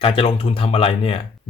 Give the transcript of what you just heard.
การจะลงทุนทำอะไรเนี่ย